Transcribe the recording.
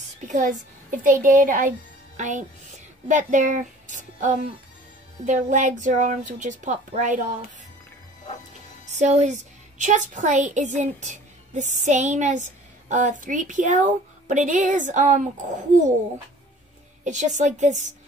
Because if they did, I bet their legs or arms would just pop right off. So his chest plate isn't the same as Threepio, but it is cool. It's just like this.